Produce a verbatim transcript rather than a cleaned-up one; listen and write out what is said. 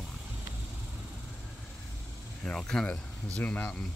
Here, I'll kind of zoom out and